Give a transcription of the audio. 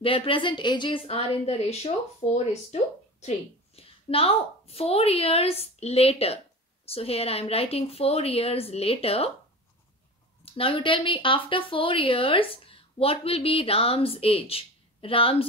Their present ages are in the ratio 4:3. Now 4 years later, so here I am writing 4 years later. Now you tell me, after 4 years, what will be Ram's age? Ram's